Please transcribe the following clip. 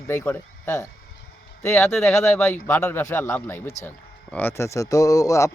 ব্যয় করে। হ্যাঁ, তো এতে দেখা যায় ভাই ভাটার ব্যবসা আর লাভ নাই, বুঝছেন। আচ্ছা আচ্ছা, তো।